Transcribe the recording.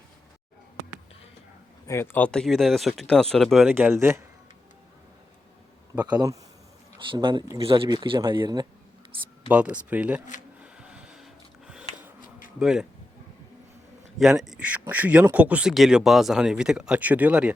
Evet, alttaki vidayı da söktükten sonra böyle geldi. Bakalım. Şimdi ben güzelce bir yıkayacağım her yerini. Balta spreyle. Böyle. Yani şu yanı kokusu geliyor bazen, hani Vitek açıyor diyorlar ya.